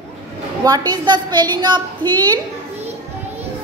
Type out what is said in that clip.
What is the spelling of thin?